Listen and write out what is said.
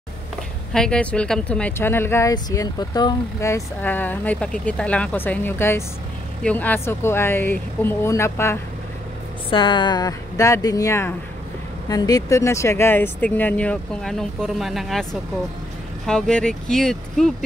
Hi guys, welcome to my channel guys. Yan po tong guys, may pakikita lang ako sa inyo guys. Yung aso ko ay umuuna pa sa daddy niya. Nandito na siya guys. Tingnan niyo kung anong porma ng aso ko. How very cute.